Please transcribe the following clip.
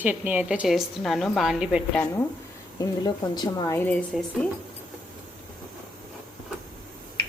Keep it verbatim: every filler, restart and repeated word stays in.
చట్నీ అయితే చేస్తున్నాను. బాండి పెట్టాను. ఇందులో కొంచెం ఆయిల్ వేసేసి.